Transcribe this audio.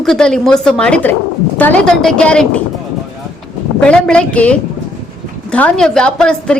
ತೂಕದಲ್ಲಿ ಮೋಸ ಮಾಡಿದ್ರೆ ತಲೆದಂಡ ಗ್ಯಾರಂಟಿ. ಬೆಳಂಬೆಳಗ್ಗೆ ಧಾನ್ಯ ವ್ಯಾಪಾರಸ್ಥರಿಗೆ.